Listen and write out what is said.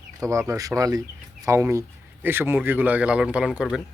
অথবা আপনার সোনালি, ফাউমি এইসব মুরগিগুলো আগে লালন পালন করবেন।